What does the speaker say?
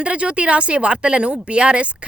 ఆంధ్రజ్యోతి రాసే వార్తలను బీఆర్ఎస్.